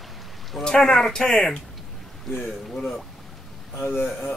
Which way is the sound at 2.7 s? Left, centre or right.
Centre.